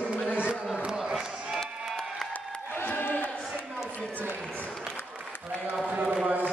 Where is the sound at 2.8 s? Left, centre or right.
Left.